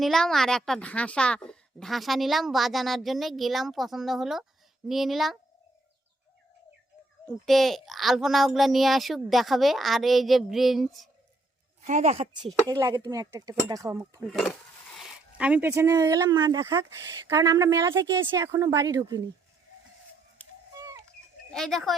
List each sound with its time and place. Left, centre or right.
0.0 s a woman's voice: centre
7.3 s a woman's voice: centre
11.9 s a woman's voice: right
14.3 s a woman's voice: centre
20.7 s a sound: centre
21.5 s a woman's voice: centre